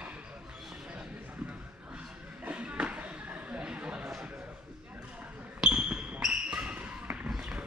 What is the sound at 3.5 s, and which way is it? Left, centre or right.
Chatter, centre.